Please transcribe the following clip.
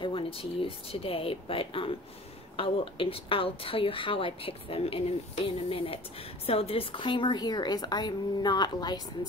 I wanted to use today, but I'll tell you how I picked them in a minute. So the disclaimer here is I am not licensed.